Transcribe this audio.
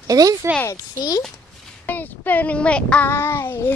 It is red, see? It's burning my eyes.